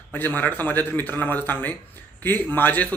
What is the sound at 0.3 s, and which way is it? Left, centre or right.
Speech, left.